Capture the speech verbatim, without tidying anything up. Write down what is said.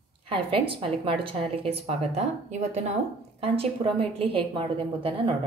Hi friends, Malik ಮಾಡು ಚಾನಲ್ಗೆ ಸ್ವಾಗತ. ಇವತ್ತು ನಾವು ಕಾಂಚೀಪುರಂ ಇಡ್ಲಿ ಹೇಗೆ ಮಾಡೋದೆಂಬುದನ್ನು ನೋಡೋಣ.